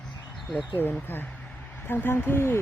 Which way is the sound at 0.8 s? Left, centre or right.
Left.